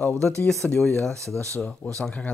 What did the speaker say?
我的第一次留言写的是我想看看。